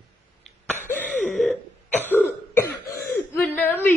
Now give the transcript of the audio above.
Mình đã bị.